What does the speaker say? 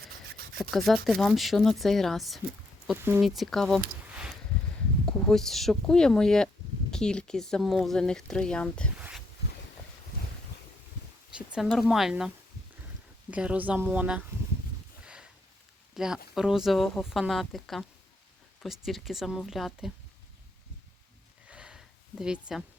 Показати вам, що на цей раз. От мені цікаво, когось шокує моя кількість замовлених троянд. Чи це нормально для Розамона, для розового фанатика постільки замовляти? Дивіться.